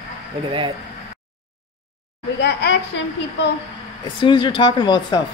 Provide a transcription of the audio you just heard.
Look at that. We got action, people. As soon as you're talking about stuff.